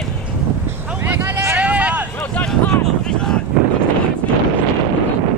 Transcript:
Well done.